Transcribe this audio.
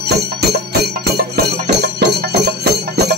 (no speech)